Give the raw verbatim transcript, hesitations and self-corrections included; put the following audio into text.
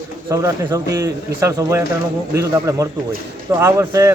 સૌરાષ્ટ્રની સૌથી વિશાળ શોભાયાત્રાનું બિરુદ આપણે મળતું હોય તો આ વર્ષે.